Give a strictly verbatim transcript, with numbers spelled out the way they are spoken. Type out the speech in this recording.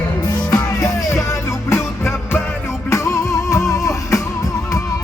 Як я люблю тебе, люблю.